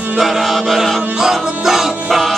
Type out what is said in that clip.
On the beat.